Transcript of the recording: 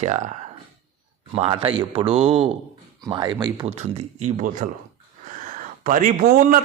మాట ఎప్పుడో మాయమైపోతుంది ఈ బోధలో. పరిపూర్ణ.